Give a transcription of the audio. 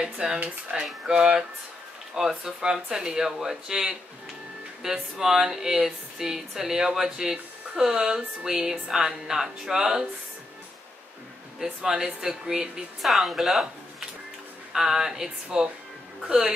Items I got also from Taliah Waajid. This one is the Taliah Waajid Curls, Waves and Naturals. This one is the Great Detangler, and it's for curly